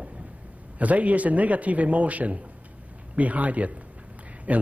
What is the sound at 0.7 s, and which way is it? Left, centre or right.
A man's voice, right.